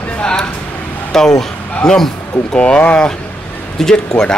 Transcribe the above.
Tàu ngầm cũng có tính chất của đá.